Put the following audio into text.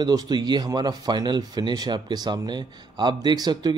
दोस्तों ये हमारा फाइनल फिनिश है आपके सामने। आप देख सकते हो।